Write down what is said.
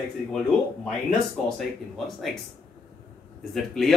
X equal to minus cosec inverse x. Is that clear?